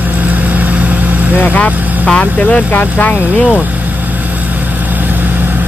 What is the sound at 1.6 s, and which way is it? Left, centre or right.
Speech, centre.